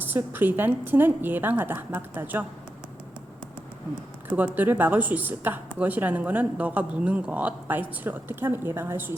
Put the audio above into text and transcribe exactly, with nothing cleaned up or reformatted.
Prevent는 예방하다, 막다죠. 음, 그것들을 막을 수 있을까? 그것이라는 거는 너가 무는 것, bite를 어떻게 하면 예방할 수.